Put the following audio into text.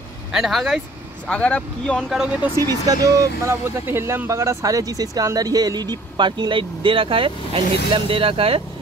And हाँ guys, अगर आप की ऑन करोगे तो सिर्फ इसका जो मतलब बोल सकते हैं हेडलैम्प वगैरह सारे चीज़ इसका अंदर ही है। LED parking light दे रखा है एंड हेडलैम्प दे रखा है।